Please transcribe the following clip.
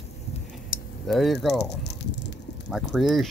There you go. My creation.